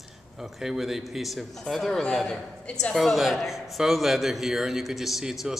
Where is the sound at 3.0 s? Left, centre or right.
Centre.